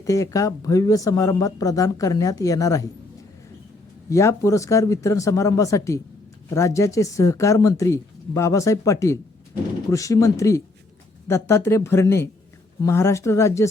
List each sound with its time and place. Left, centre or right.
0.0 s speech: centre
4.1 s speech: centre